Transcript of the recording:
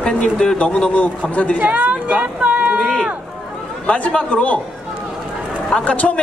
팬님들 너무너무 감사드리지 않습니까? 우리 마지막으로 아까 처음에.